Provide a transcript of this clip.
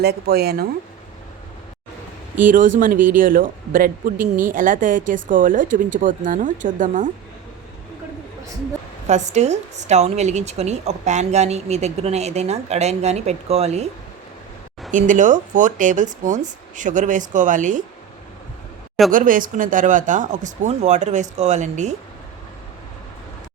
లేకపోయాను. ఈరోజు మన వీడియోలో బ్రెడ్ పుడ్డింగ్ని ఎలా తయారు చేసుకోవాలో చూపించబోతున్నాను, చూద్దామా? ఫస్ట్ స్టవ్ను వెలిగించుకొని ఒక ప్యాన్ కానీ మీ దగ్గర ఉన్న ఏదైనా కడాయిని కానీ పెట్టుకోవాలి. ఇందులో 4 టేబుల్ స్పూన్స్ షుగర్ వేసుకోవాలి. షుగర్ వేసుకున్న తర్వాత ఒక స్పూన్ వాటర్ వేసుకోవాలండి.